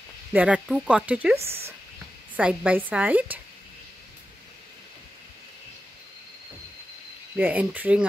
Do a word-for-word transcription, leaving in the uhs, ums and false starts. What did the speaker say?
There are two cottages side by side. We are entering.